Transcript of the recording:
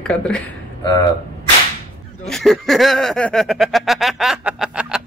Кадры.